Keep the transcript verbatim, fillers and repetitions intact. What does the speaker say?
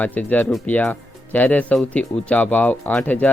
પાંચ હજાર રૂપિયા, જ્યારે સૌથી ઊંચા ભાવ આઠ હજાર.